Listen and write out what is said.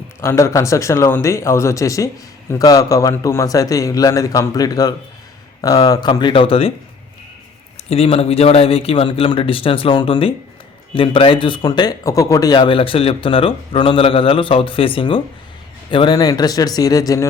Under కన్స్ట్రక్షన్లో ఉంది house వచ్చేసి. ఇంకా ఒక 1-2 మంత్స్ అయితే ఇల్లు అనేది కంప్లీట్గా కంప్లీట్ అవుతుంది. ఇది మనకు విజయవాడ హైవేకి 1 కిలోమీటర్ డిస్టెన్స్లో ఉంటుంది. దీని ప్రైస్ చూసుకుంటే 1 కోటి 50 లక్షలు చెప్తున్నారు. 200 గజాలు, సౌత్ ఫేసింగ్. ఎవరైనా interested, serious, genuine.